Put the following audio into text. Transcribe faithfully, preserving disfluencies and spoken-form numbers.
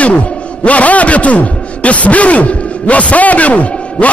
ورابطوا، اصبروا وصابروا.